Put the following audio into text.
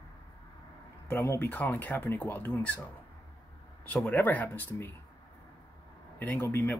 But I won't be Colin Kaepernick while doing so. So whatever happens to me, it ain't going to be met.